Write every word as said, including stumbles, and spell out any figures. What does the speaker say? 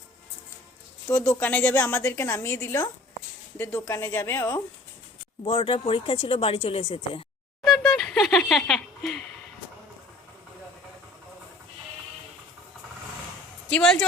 তো দোকানে যাবে, আমাদেরকে নামিয়ে দিল, দিয়ে দোকানে যাবে ও। বড়টার পরীক্ষা ছিল, বাড়ি চলে এসেছে। কি বলছো?